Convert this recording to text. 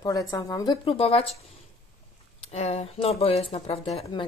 Polecam Wam wypróbować, no bo jest naprawdę mega.